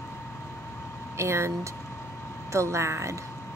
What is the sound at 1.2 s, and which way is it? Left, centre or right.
Speech, right.